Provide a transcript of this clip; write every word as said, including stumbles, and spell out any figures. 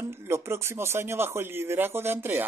Los próximos años bajo el liderazgo de Andrea.